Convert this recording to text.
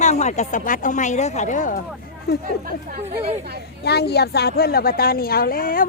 มาฮอดกะสะบัดเอาใหม่เด้อค่ะเด้อ ย่างเหยียบสาดเพิ่นแล้วบัดตานี่เอาแล้ว